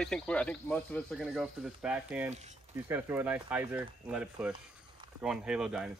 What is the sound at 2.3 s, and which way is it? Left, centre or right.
Speech, right.